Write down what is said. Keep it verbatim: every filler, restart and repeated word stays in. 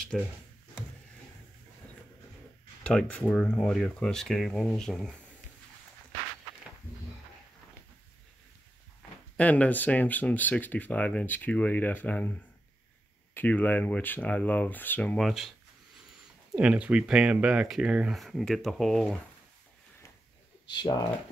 The Type four AudioQuest cables and and the Samsung sixty-five inch Q eight F N Q L E D, which I love so much. And if we pan back here and get the whole shot.